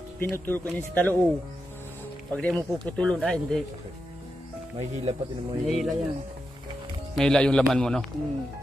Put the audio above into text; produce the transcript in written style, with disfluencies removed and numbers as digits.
Pinutol ko niyan sa talo. Pag di mo puputulon, ay hindi. May hila pati na mo. Mahila yan. May yung laman mo, no? Mm.